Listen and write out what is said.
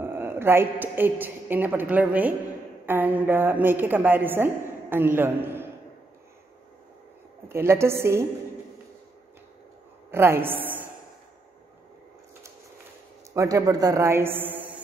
Write it in a particular way and make a comparison and learn. Okay, let us see rice. What about the rice?